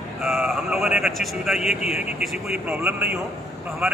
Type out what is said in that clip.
हम लोगों ने एक अच्छी सुविधा ये की है कि किसी को ये प्रॉब्लम नहीं हो तो हमारे।